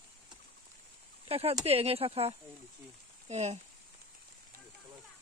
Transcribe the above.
Kha kha te enge kha kha. Eh.